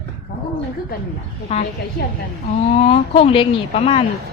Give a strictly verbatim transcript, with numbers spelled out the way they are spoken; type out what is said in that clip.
ของก็มีคือกันนี่ล่ะ ค่ะ ใกล้เคียงกัน อ๋อ โครงเหล็กนี่ประมาณ